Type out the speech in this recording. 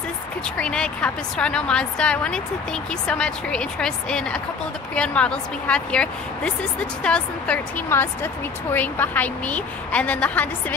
This is Katrina at Capistrano Mazda. I wanted to thank you so much for your interest in a couple of the pre-owned models we have here. This is the 2013 Mazda 3 Touring behind me, and then the Honda Civic.